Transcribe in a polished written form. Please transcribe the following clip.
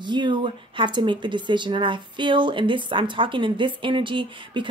You have to make the decision. And I feel, and this, I'm talking in this energy because